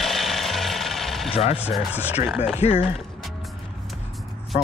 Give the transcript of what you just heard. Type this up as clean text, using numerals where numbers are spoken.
Drive shaft is straight back here. Front